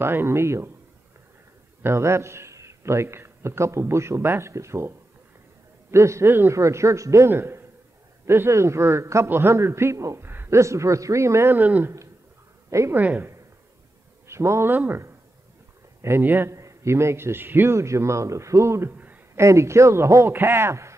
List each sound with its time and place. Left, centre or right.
0.0 s a man's voice: right
1.8 s a man's voice: right
10.3 s a sound: right
10.6 s a man's voice: right
11.5 s speech: right
12.6 s a sound: right
12.9 s speech: right
14.2 s speech: right
16.0 s a man's voice: right
16.4 s a man's voice: right
17.7 s a man's voice: right